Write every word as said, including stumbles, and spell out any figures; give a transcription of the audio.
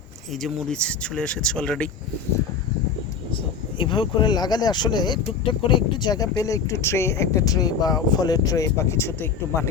এই যে মরিচ চলে এসেছে অলরেডি। এভাবে করে লাগালে আসলে টুকটাক করে একটু জায়গা পেলে একটু ট্রে, একটা ট্রে বা ফলের ট্রে বা কিছুতে একটু মাটি।